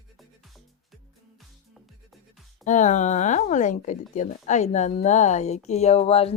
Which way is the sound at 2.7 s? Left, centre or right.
Left.